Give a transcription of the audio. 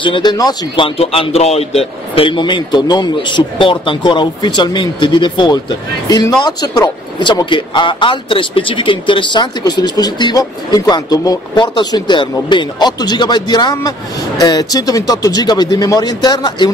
Del notch, in quanto Android per il momento non supporta ancora ufficialmente di default il notch, però diciamo che ha altre specifiche interessanti questo dispositivo, in quanto porta al suo interno ben 8 GB di RAM, 128 GB di memoria interna e un